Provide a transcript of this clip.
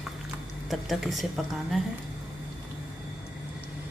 तब तक इसे पकाना है।